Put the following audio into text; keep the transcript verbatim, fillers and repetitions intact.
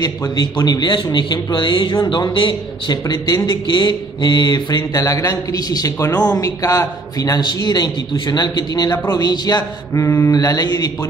De disponibilidad es un ejemplo de ello, en donde se pretende que eh, frente a la gran crisis económica, financiera, institucional que tiene la provincia, mmm, la ley de disponibilidad